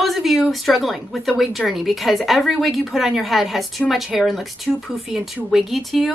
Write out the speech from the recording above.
Those of you struggling with the wig journey because every wig you put on your head has too much hair and looks too poofy and too wiggy to you,